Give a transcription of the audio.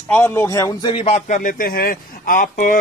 और लोग हैं, उनसे भी बात कर लेते हैं। आप